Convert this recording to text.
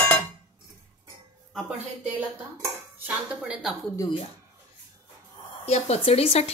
आपण हे तेल आता शांतपणे तापू देऊया. या पचडीसाठी.